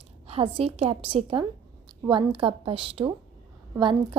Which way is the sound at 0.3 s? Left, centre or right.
Right.